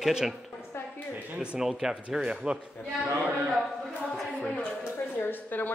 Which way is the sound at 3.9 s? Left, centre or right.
Centre.